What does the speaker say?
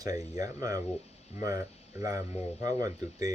jayarāmo bhavantu te.